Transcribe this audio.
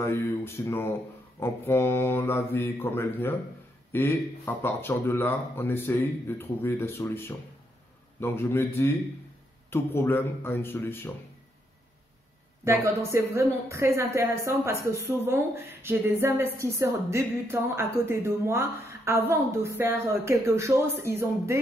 A eu, ou sinon on prend la vie comme elle vient et à partir de là, on essaye de trouver des solutions. Donc je me dis, tout problème a une solution. D'accord, donc c'est vraiment très intéressant parce que souvent, j'ai des investisseurs débutants à côté de moi. Avant de faire quelque chose, ils ont